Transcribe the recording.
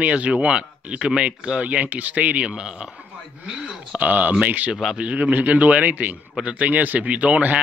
As you want. You can make Yankee Stadium makeshift office. You can do anything. But the thing is, if you don't have